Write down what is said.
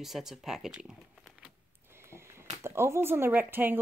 Sets of packaging. The ovals and the rectangles.